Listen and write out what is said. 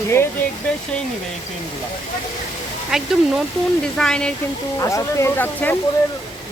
যে দেখবে সেই নিবে এই প্রিন্টগুলো। একদম নতুন ডিজাইনের কিন্তু পেয়ে যাচ্ছেন। কাপড়ের।